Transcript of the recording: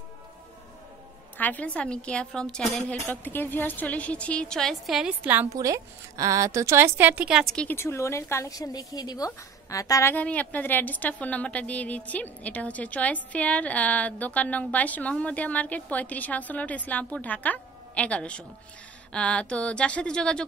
Hi friends, আমি কেয়া from channel help থেকে viewers চলে এসেছি চয়েস ফেয়ার ইসলামপুরে। তো চয়েস ফেয়ার থেকে আজকে কিছু লোনের কালেকশন দেখিয়ে দিব। তার আগে আমি আপনাদের অ্যাড্রেসটা, ফোন নাম্বারটা দিয়ে দিচ্ছি। এটা হচ্ছে চয়েস ফেয়ার, দোকান নং 22, Mohammadia market, 35 house road, Islampur, Dhaka 1100। তো যার সাথে যোগাযোগ